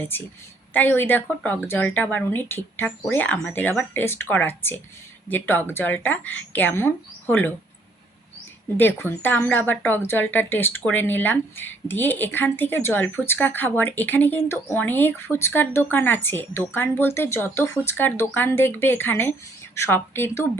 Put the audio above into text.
তাই ওই দেখো টক জলটা আবার উনি ঠিকঠাক করে আমাদের আবার টেস্ট করাচ্ছে যে টক জলটা কেমন হলো। দেখুন, তা আমরা আবার টক জলটা টেস্ট করে নিলাম। দিয়ে এখান থেকে জল ফুচকা খাবার, এখানে কিন্তু অনেক ফুচকার দোকান আছে। দোকান বলতে যত ফুচকার দোকান দেখবে এখানে সব কিন্তু।